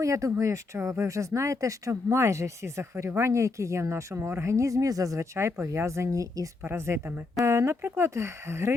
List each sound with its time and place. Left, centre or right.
0.0 s speech: right
6.7 s speech: right